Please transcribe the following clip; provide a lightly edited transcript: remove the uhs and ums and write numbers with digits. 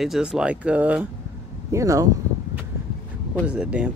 They just like, you know, what is that damn